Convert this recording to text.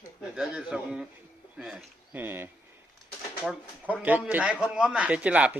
เดี๋ยวจะส่งนี่ นี่ คนงมอยู่ไหน คนงมอ่ะ แกกินลาบ